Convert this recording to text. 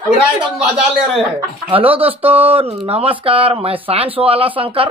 पूरा एकदम मजा ले रहे हैं। हेलो दोस्तों नमस्कार, मैं साइंस वाला शंकर।